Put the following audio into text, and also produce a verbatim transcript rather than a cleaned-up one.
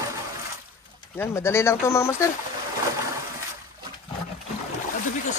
Yan, madali lang to mga master.